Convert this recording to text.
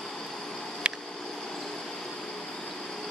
(no speech)